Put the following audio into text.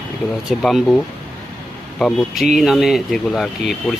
এগুলো হচ্ছে bamboo tree নামে যেগুলো আর কি পরিচিত।